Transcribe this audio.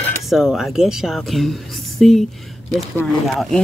So I guess y'all can see. Let's bring y'all in.